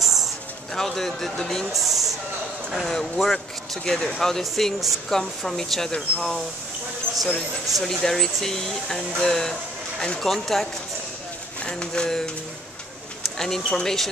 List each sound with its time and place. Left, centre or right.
0.0 s a sound: centre
0.7 s speech: centre
1.7 s a sound: centre
2.9 s speech: centre
7.8 s speech: centre
11.6 s speech: centre
13.4 s speech: centre